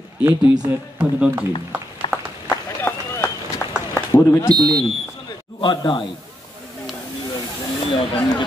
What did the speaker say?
A to Z 11. ஒரு வெற்றி புள்ளி. Do or die.